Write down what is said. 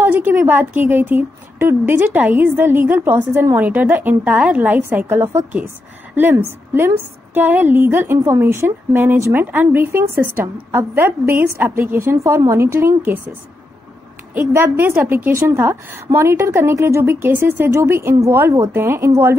की भी बात की गई थी, to digitize the legal process and monitor the entire life cycle of a case. LIMS क्या है? Legal information management and briefing system, a web based application for monitoring cases. एक web based application था monitor करने के लिए जो भी cases थे, जो भी इन्वॉल्व होते हैं, इन्वॉल्विंग।